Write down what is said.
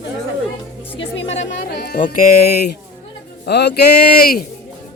Excuse me, Maramara. Okay. Okay.